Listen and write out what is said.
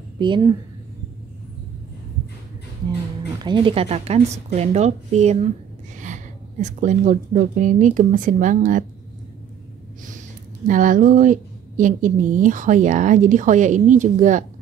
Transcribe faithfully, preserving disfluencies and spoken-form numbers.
Dolphin. Nah, makanya dikatakan sukulen dolphin. Nah, sukulen dolphin ini gemesin banget. Nah, lalu yang ini Hoya. Jadi Hoya ini juga.